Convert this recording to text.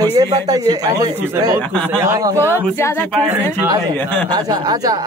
ये बताइए, बहुत खुश है, बहुत खुश है, बहुत ज्यादा खुश है। अच्छा।